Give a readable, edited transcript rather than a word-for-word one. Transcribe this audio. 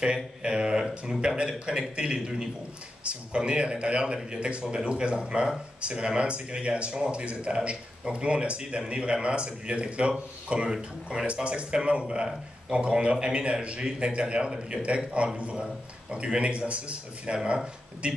Qui nous permet de connecter les deux niveaux. Si vous promenez à l'intérieur de la bibliothèque Sorbello présentement, c'est vraiment une ségrégation entre les étages. Donc nous, on a essayé d'amener vraiment cette bibliothèque-là comme un tout, comme un espace extrêmement ouvert. Donc on a aménagé l'intérieur de la bibliothèque en l'ouvrant. Donc il y a eu un exercice finalement.